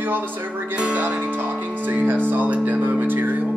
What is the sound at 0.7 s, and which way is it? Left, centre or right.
Speech, right.